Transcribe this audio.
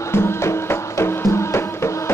(no speech)